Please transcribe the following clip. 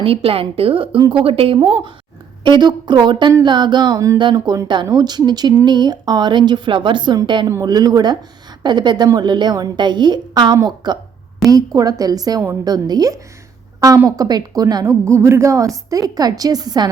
Money plant, ఇంకొకటేమో ఏదో croton లాగా ఉందనుకుంటాను. చిన్ని చిన్ని ఆరెంజ్ ఫ్లవర్స్ ఉంటాయి అండ్ ముళ్ళులు కూడా పెద్ద పెద్ద ముళ్ళులే ఉంటాయి. ఆ మొక్క మీకు కూడా తెలిసే ఉంటుంది. ఆ మొక్క పెట్టుకున్నాను. గుబురుగా వస్తే కట్ చేసేసాను.